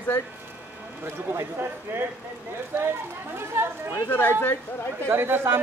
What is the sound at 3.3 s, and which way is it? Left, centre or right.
Speech, right.